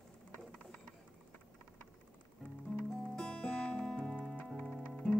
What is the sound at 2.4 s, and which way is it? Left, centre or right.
Music, centre.